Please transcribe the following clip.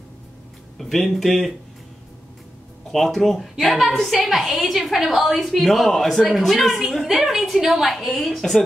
24. You're about to say my age in front of all these people. No, I said like, they don't need to know my age. I said.